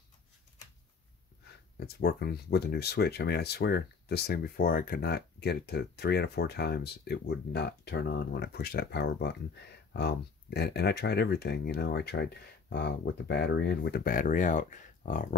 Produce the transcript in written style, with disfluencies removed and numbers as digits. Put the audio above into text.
It's working with a new switch. I mean, I swear this thing before, I could not get it to 3 out of 4 times it would not turn on when I pushed that power button. And I tried everything, you know. I tried with the battery in, with the battery out.